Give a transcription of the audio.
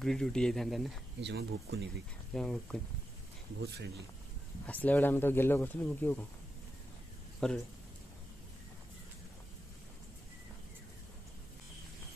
ଉଠି ଯାଇଥାନ୍ତା ନା। ଜମା ଭୋକୁନି ବି। ଜମା ଭୋକୁନି। ବହୁତ ଫ୍ରେଣ୍ଡଲି। ଆସିଲା ବେଳେ ଆମେ ତ ଗେଲ କରିଥିଲୁ, ଭୋକିବ କ'ଣ ଘରେ।